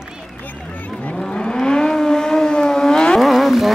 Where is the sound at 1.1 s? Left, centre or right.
Centre.